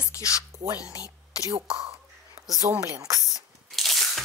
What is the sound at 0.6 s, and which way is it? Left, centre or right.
Speech, right.